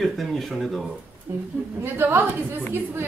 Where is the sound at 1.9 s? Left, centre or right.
Right.